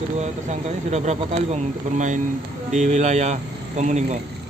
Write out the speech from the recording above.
Kedua tersangkanya sudah berapa kali, Bang, untuk bermain di wilayah Kemuning, Bang?